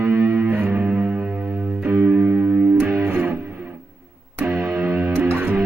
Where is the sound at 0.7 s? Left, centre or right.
Right.